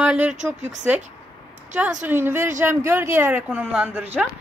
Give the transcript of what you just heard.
Çok yüksek. Can suyunu vereceğim. Gölge yere konumlandıracağım.